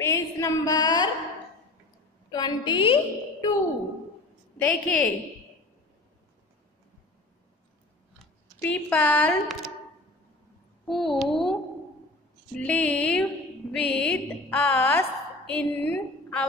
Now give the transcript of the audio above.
Page number 22. देखिए, people who live with us in.